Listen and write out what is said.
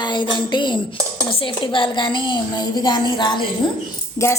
ఇదేంటి safety ball కానీ ఇవి కానీ రాలేదు. గ్యాస్.